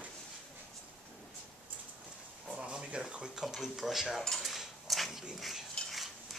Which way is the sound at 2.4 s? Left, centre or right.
Centre.